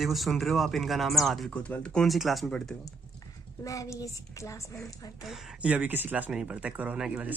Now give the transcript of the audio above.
देखो सुन रहे हो आप, इनका नाम है आद्विक कोतवाल। तो कौन सी क्लास में पढ़ते हो? मैं अभी किसी क्लास में नहीं पढ़ता हूँ। ये अभी किसी क्लास में नहीं पढ़ता, कोरोना की वजह।